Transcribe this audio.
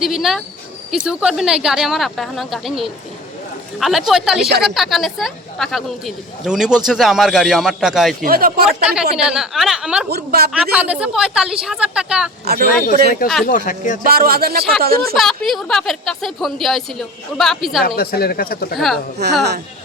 দিবি না, কিছু করবি না, এই গাড়ি আমার আপা এখন গাড়ি নিয়ে নিবি। আল্লাহ 45,000 টাকা নেছে, টাকাগুলো দিয়ে দিবি। যে উনি বলছে যে আমার গাড়ি আমার টাকায় কিনা। ওর টাকা কিনা না, আর আমার আপা দিয়েছে 45,000 টাকা। 12,000 না কত হাজার? ওর বাপের কাছে ফোন দেওয়া হয়েছিল, ওর বাপই জানে। আপনার ছেলের কাছে তো টাকা দেওয়া হবে। হ্যাঁ।